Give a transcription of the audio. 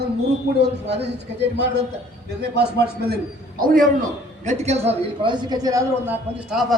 ಮೂರು ಕೂಡಿ ಒಂದು ಪ್ರಾದೇಶಿಕ ಕಚೇರಿ ಮಾಡ್ರಿ ಅಂತ ನಿರ್ಣಯ ಪಾಸ್ ಮಾಡಿಸಿ ಬಂದೀನಿ. ಅವ್ನು ಹೇಳೋಣ, ಗಟ್ಟಿ ಕೆಲಸ ಅದು. ಇಲ್ಲಿ ಪ್ರಾದೇಶಿಕ ಕಚೇರಿ ಆದ್ರೆ ಒಂದು ನಾಲ್ಕು ಮಂದಿ ಸ್ಟಾಫ್.